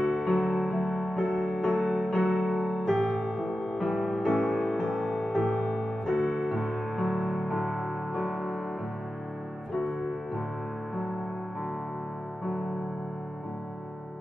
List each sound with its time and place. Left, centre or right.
0.0 s music: centre
3.3 s music: centre
3.7 s music: centre
4.7 s piano: centre
6.5 s music: centre
7.0 s music: centre
9.8 s music: centre